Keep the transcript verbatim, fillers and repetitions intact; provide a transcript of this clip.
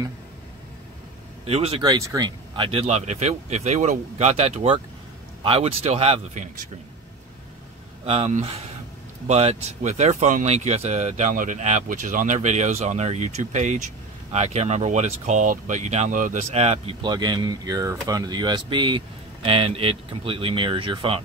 It was a great screen. I did love it. If it if they would have got that to work, I would still have the Phoenix screen. Um, but with their phone link, you have to download an app, which is on their videos on their YouTube page. I can't remember what it's called, but you download this app, you plug in your phone to the U S B, and it completely mirrors your phone.